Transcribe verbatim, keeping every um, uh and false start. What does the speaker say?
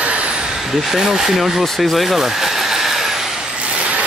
Deixa aí na opinião de vocês aí, galera.